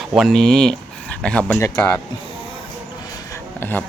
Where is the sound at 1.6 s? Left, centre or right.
Left.